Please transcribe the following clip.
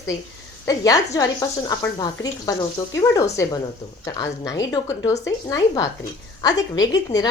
तर याच ज्वारीपासून आपण भाकरी बनवतो किंवा डोसे बनवतो. तर आज नाही डोसे नाही भाकरी, आज एक वेगळीच निराळी.